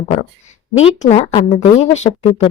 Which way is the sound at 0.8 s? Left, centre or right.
Left.